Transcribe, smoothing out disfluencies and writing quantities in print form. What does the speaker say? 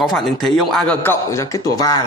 Có phản ứng thế ion Ag cộng ra kết tủa vàng.